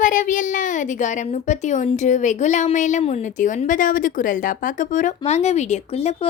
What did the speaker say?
வரவியல்ல அதிகாரம் 31 வெகுளாமையில 309வது குறள் தான் பார்க்க போகிறோம். வாங்க வீடியோக்குள்ளே.